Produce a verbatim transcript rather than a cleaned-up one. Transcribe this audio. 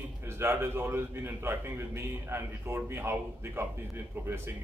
His dad has always been interacting with me, and he told me how the company has been progressing.